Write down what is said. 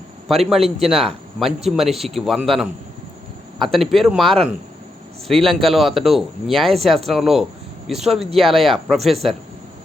పరిమళించిన మంచి మనిషికి వందనం. అతని పేరు మారన్. శ్రీలంకలో అతడు న్యాయశాస్త్రంలో విశ్వవిద్యాలయ ప్రొఫెసర్.